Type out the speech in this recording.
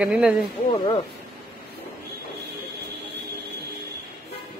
Kanina si.